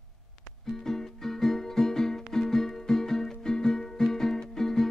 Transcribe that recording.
(no speech)